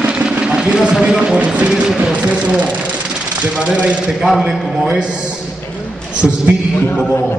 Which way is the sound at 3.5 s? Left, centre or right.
Centre.